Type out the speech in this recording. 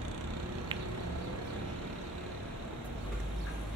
(no speech)